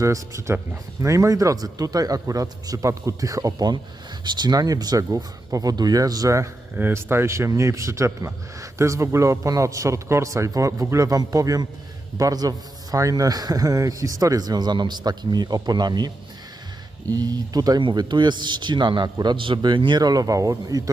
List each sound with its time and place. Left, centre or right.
0.0 s a man's voice: right
4.2 s a man's voice: right
6.7 s a man's voice: right
17.7 s a man's voice: right